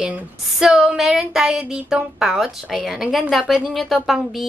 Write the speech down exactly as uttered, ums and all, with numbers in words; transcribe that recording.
So, meron tayo ditong pouch. Ayan. Ang ganda. Pwede nyo to pang